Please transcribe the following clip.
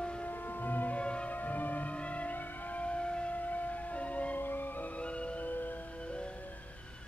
(no speech)